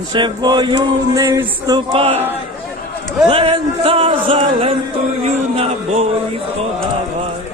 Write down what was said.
Ще в бою не відступай, лента за лентою набої подавай.